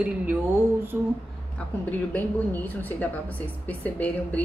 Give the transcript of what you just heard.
Brilhoso, tá com um brilho bem bonito, não sei se dá pra vocês perceberem o brilho.